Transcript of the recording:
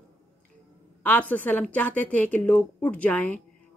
आप सल्लल्लाहु अलैहि वसल्लम चाहते थे कि लोग उठ जाएं।